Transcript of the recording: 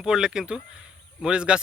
পড়লে কিন্তু মরিচ গাছ।